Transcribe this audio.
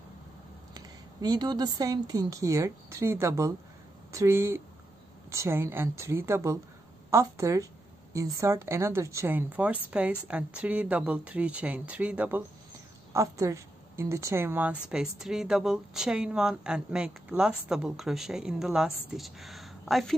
We do the same thing here, 3 double, 3 chain and 3 double. After, insert another chain 4 space and 3 double, 3 chain, 3 double. After, in the chain 1 space 3 double, chain 1 and make last double crochet in the last stitch. I